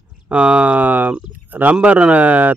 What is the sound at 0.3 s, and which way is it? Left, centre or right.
Speech, right.